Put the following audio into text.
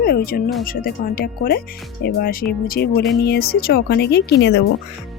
ওই জন্য ওর সাথে কন্ট্যাক্ট করে এবার সেই বুঝেই বলে নিয়ে এসেছি, চ ওখানে গিয়ে কিনে দেবো।